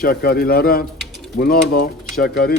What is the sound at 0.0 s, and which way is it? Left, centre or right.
Speech, left.